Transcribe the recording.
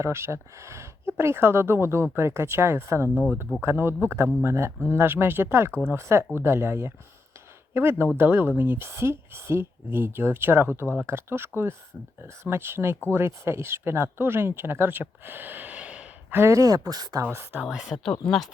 Рошен. І приїхала додому, думаю, перекачаю все на ноутбук. А ноутбук там у мене нажмеш детальку, воно все удаляє. І видно, удалило мені всі-всі відео. І вчора готувала картошку смачний, куриця і шпинат теж нічого. Коротше, галерея пуста осталася. То нас.